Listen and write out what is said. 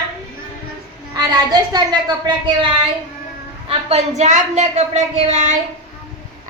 આ રાજસ્થાનના કપડાં કહેવાય. આ પંજાબના કપડાં કહેવાય.